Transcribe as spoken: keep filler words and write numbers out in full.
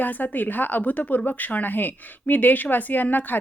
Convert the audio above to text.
इतिहासातील हा अभूतपूर्व क्षण आहे. मी देशवासियांना.